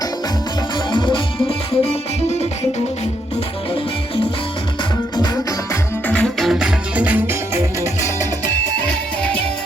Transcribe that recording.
(no speech)